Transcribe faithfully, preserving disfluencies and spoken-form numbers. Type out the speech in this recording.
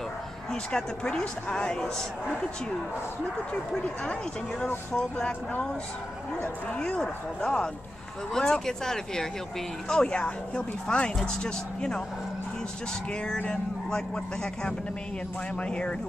He's got the prettiest eyes. Look at you. Look at your pretty eyes and your little coal black nose. He's a beautiful dog. Well, But once he gets out of here, he'll be... Oh, yeah, he'll be fine. It's just, you know, he's just scared and like, what the heck happened to me and why am I here and who